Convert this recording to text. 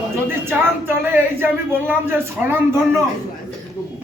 যদি চান তাহলে এই যে আমি বললাম যে স্বনামধন্য।